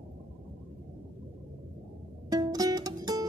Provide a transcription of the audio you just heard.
(no speech)